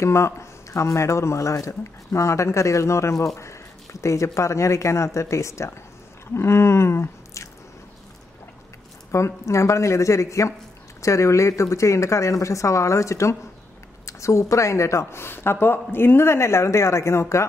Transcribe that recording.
കഴിക്കുമ്പോൾ അമ്മയുടെ ഓർമ്മകളാണ് വരുന്നത്. നാടൻ കറികൾ എന്ന് പറയുമ്പോൾ പ്രത്യേകിച്ച് പറഞ്ഞറിയിക്കാനകത്ത് ടേസ്റ്റാണ്. അപ്പം ഞാൻ പറഞ്ഞില്ലേ, ഇത് ശരിക്കും ചെറിയുള്ളി ഇട്ട് ചെയ്യേണ്ട കറിയാണ്, പക്ഷെ സവാള വെച്ചിട്ടും സൂപ്പറായിട്ടുണ്ട് കേട്ടോ. അപ്പോൾ ഇന്ന് തന്നെ എല്ലാവരും തയ്യാറാക്കി നോക്കുക.